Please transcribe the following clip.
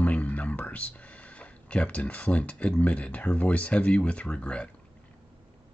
Numbers, Captain Flint admitted, her voice heavy with regret.